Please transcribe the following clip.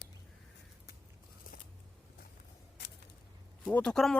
જુઓ તો ખરા.